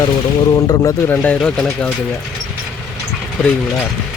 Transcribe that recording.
ஓடும். ஒரு 1.5 மணி நேரத்துக்கு 2000 ரூபா கணக்கு ஆகுதுங்க. புரியுதுங்களா?